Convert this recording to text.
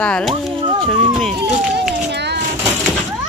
Ta đó cho mẹ.